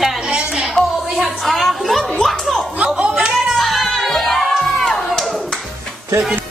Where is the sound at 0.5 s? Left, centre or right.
Centre.